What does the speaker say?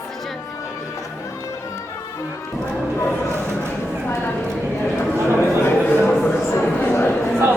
Sıcak.